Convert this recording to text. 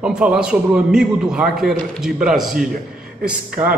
Vamos falar sobre o amigo do hacker de Brasília. Esse cara,